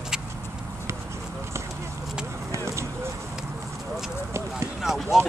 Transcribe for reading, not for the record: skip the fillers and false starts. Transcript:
Nah, you're not walking.